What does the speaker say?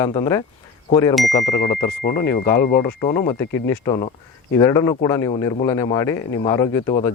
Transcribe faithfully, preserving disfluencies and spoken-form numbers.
ಅಂತಂದರೆ ಕೊರಿಯರ್ ಮುಖಾಂತರ ಕೂಡ ತರಿಸ್ಕೊಂಡು ನೀವು ಗಾಲ್ ಬ್ಲಾಡರ್ ಸ್ಟೋನು ಮತ್ತು ಕಿಡ್ನಿ ಸ್ಟೋನು ಇವೆರಡನ್ನೂ ಕೂಡ ನೀವು ನಿರ್ಮೂಲನೆ ಮಾಡಿ ನಿಮ್ಮ ಆರೋಗ್ಯಯುತವಾದ.